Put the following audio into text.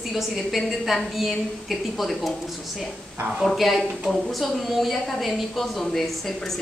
Estilos y depende también qué tipo de concurso sea. Porque hay concursos muy académicos donde es el